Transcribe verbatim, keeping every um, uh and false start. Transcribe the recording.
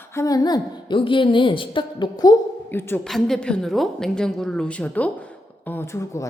하면은 여기에는 식탁 놓고 이쪽 반대편으로 냉장고를 놓으셔도 어, 좋을 것 같아요.